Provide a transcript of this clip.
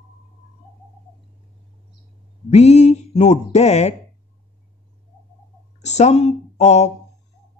We know that sum of